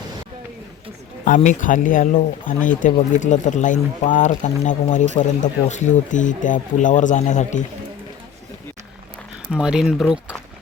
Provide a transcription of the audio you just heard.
आम्ही खाली आलो आणि इथे बघितलं तर लाईन पार कन्याकुमारीपर्यंत पोहोचली होती त्या पुलावर जाण्यासाठी. Marine Brook.